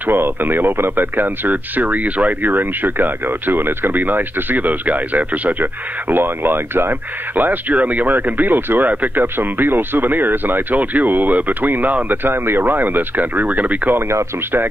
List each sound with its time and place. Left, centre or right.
0.0 s speech: right